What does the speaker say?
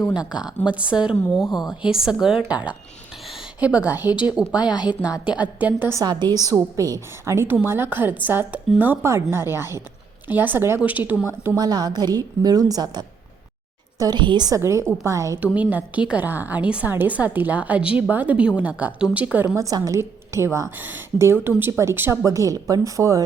नका. मत्सर, मोह हे सगळं टाळा. हे बघा, हे जे उपाय आहेत ना ते अत्यंत साधे, सोपे आणि तुम्हाला खर्चात न पाडणारे आहेत. या सगळ्या गोष्टी तुम्हाला घरी मिळून जातात. तर हे सगळे उपाय तुम्ही नक्की करा आणि साडेसातीला अजिबात भिवू नका. तुमची कर्म चांगली ठेवा, देव तुमची परीक्षा बघेल, पण फळ.